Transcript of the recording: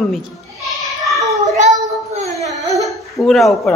Mummy की पूरा ऊपर।